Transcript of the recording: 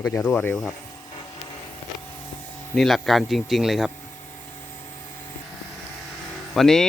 ก็จะรั่วเร็วครับ นี่หลักการจริง ๆ เลยครับ วันนี้